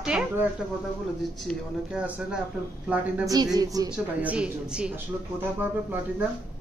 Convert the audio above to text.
আমরা একটা কথা বলে দিচ্ছি, অনেকে আছে না আপনার প্লাটিনাম খুঁজছে ভাইয়াদের জন্য। আসলে কোথায় পাবে প্লাটিনাম?